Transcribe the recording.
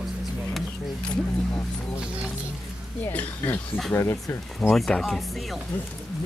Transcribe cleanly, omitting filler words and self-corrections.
Yeah. Yes, he's right up here. More ducky.